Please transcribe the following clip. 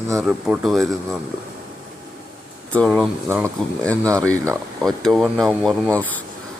എന്ന റിപ്പോർട്ട് വരുന്നുണ്ട്. എത്രത്തോളം നടക്കും എന്നറിയില്ല. ഒക്ടോബർ നവംബർ മാസം.